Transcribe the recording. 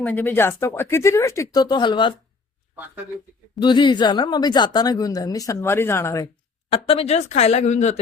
म्हणजे मी जास्त किती दिवस टिकतो तो हलवा? दुधीचा ना, मग मी जाताना घेऊन जाईन. मी शनिवारी जाणार आहे. आत्ता मी जस्ट खायला घेऊन जाते.